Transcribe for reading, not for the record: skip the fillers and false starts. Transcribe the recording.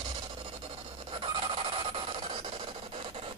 (no speech)